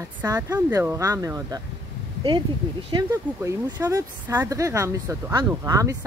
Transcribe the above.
10 საათამდეო ღამეო და ერთი კვირის შემდეგ უკვე იმუშავებს სადღე ღამისოთო, ანუ ღამის.